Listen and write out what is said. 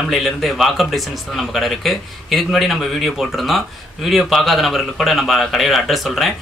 இருந்து வாக்கப் டிஸ்டன்ஸ் தான் நம்ம கடை இருக்குது. இதுக்கு முன்னாடி நம்ம வீடியோ போட்டிருந்தோம். வீடியோ பார்க்காத நபர்களுக்கு கூட நம்ம கடையோட அட்ரஸ் சொல்கிறேன்.